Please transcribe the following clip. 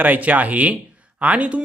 करायचे आहे आणि तुम्ही.